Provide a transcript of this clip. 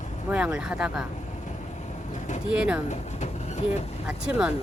모양을 하다가 뒤에 받침은.